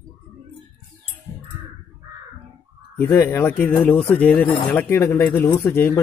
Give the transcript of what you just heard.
ഇത് ഇളക്കി ഇത് ലൂസ് ചെയ്ത് ഇളക്കിയെടുക്കേണ്ട. ഇത് ലൂസ് ചെയ്യുമ്പോൾ.